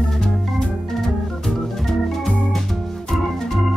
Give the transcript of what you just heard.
(no speech)